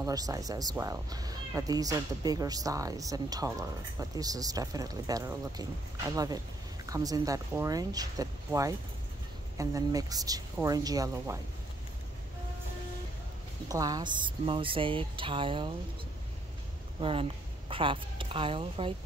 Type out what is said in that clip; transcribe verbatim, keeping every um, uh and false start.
Size as well, but these are the bigger size and taller, but this is definitely better looking. I love it. Comes in that orange, that white, and then mixed orange, yellow, white. Glass mosaic tile. We're on craft aisle right